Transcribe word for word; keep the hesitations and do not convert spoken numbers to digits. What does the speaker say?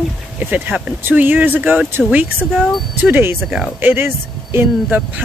If it happened two years ago, two weeks ago, two days ago, it is in the past.